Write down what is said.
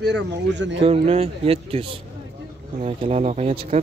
Beraman o'zini. 4 million 700. Mana akalar, aloqaga chiqib.